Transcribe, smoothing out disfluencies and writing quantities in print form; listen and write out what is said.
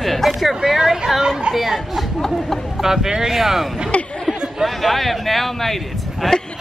It's your very own bench. My very own. I have now made it.